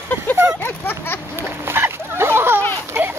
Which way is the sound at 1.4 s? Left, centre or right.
Right.